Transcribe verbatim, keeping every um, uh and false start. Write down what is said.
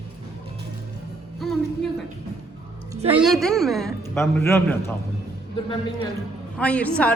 Ama bitmiyor ki. Sen yedin mi? Ben biliyorum ya tadını. Dur, ben bilmiyorum. Hayır, sar.